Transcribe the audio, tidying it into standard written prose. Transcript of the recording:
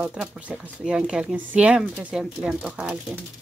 Otra por si acaso. Ya ven que alguien siempre se le antoja a alguien.